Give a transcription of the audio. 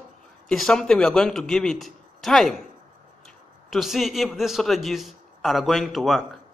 It's something we are going to give it time to see if these strategies are going to work.